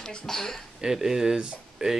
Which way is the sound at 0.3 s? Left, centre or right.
Centre.